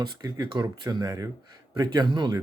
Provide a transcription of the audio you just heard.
Скільки корупціонерів притягнули.